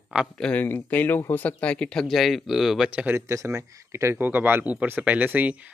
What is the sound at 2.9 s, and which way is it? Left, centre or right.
Speech, right.